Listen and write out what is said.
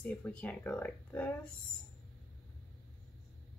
See if we can't go like this.